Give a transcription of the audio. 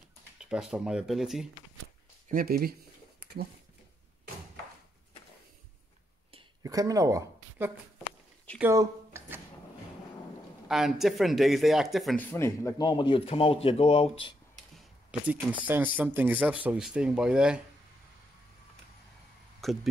To the best of my ability. Come here, baby. Come on. You coming over? Look. Chico. And different days, they act different. Funny. Like normally you'd come out, you go out. But he can sense something is up, so he's staying by there. Could be.